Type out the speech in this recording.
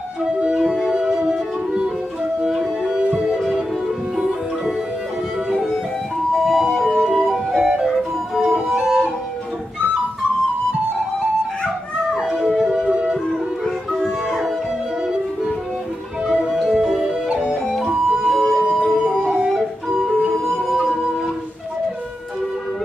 (no speech)